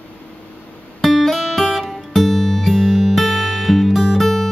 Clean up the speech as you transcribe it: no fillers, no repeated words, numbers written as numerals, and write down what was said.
(no speech)